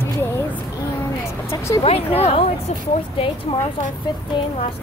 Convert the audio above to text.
3 days, and it's actually pretty cool. Right now, it's the fourth day. Tomorrow's our fifth day and last.